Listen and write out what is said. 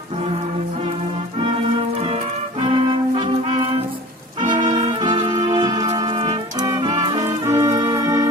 (no speech)